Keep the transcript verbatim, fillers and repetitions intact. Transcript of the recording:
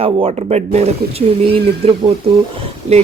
ఆ water bed మీద కూర్చుని నిద్రపోతూ.